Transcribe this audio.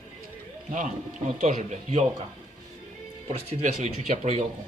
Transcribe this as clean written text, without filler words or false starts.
Да, от теж, блядь, ёлка. Прості дві свої чуття про ёлку.